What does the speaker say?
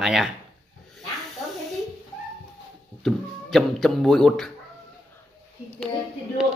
Nha. Chấm muối ớt. Thịt luộc.